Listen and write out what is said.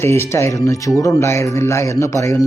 ടേസ്റ്റായിരുന്നു, ചൂടുണ്ടായിരുന്നില്ല എന്ന് പറയുന്ന.